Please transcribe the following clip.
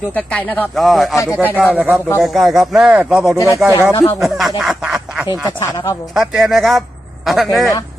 ดูไกลๆนะครับ ได้อ่ะดูใกล้ๆนะครับ ดูใกล้ๆครับแน่เราบอกดูใกล้ๆครับ จะได้แจ๋วนะครับผมจะได้เห็นชัดๆนะครับผม ชัดเจนนะครับอันนี้ โอเคนะ